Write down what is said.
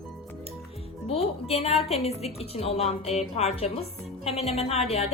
Bu genel temizlik için olan parçamız. Hemen hemen her yerde.